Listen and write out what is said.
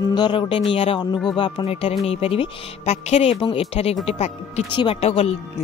ସୁନ୍ଦର ଗୋଟେ ନିଆରା ଅନୁଭବ ଆପଣ ଏଠାରେ ନେଇପାରିବେ ପାଖରେ। ଏବଂ ଏଠାରେ ଗୋଟେ କିଛି ବାଟ।